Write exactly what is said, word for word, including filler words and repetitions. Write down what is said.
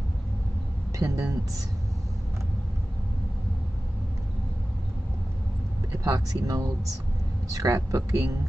Pendants, epoxy molds, scrapbooking.